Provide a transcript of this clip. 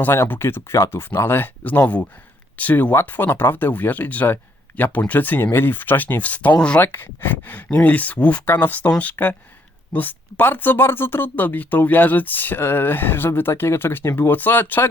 Wiązania bukietu kwiatów. No ale znowu, czy łatwo naprawdę uwierzyć, że Japończycy nie mieli wcześniej wstążek? Nie mieli słówka na wstążkę? No bardzo, bardzo trudno mi w to uwierzyć, żeby takiego czegoś nie było. Czego